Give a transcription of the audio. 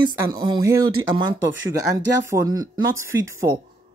An unhealthy amount of sugar and therefore not fit for.